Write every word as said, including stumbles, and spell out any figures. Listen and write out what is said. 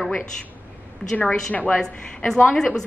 Which generation it was, as long as it was.